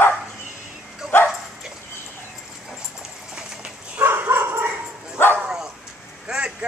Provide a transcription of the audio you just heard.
Go. Good girl. Good girl.